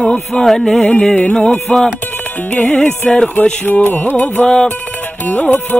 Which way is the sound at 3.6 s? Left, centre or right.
Left.